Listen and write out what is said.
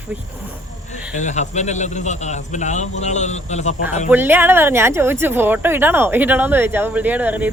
Husband എല്ലാത്തിനും husband ആ മൂന്നാള് നല്ല സപ്പോർട്ട്. പുള്ളിയാണ് പറഞ്ഞു. ഞാൻ ചോദിച്ചു ഫോട്ടോ ഇടണോ ഇടണോന്ന് ചോദിച്ചു. അപ്പൊ പുള്ളിയോട് പറഞ്ഞു.